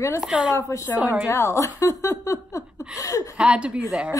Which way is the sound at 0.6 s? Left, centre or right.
Left.